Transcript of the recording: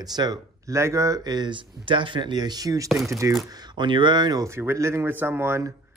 So Lego is definitely a huge thing to do on your own, or if you're living with someone.